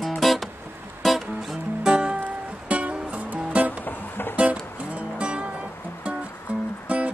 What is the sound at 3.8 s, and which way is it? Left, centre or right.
Music, left.